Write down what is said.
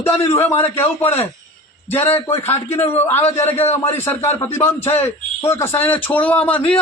મુદ્દાની રૂહે મારે કહેવું પડે, જ્યારે કોઈ ખાટકીને આવે ત્યારે કે અમારી સરકાર પ્રતિબંધ છે, કોઈ કસાઈને છોડવામાં નહીં.